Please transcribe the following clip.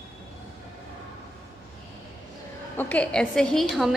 Okay, ऐसे ही हमें।